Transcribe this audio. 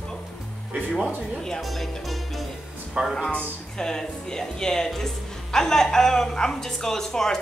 If you want to, yeah. Yeah, I would like to open it. It's part of it. Because yeah, this I like. I'm just go as far as.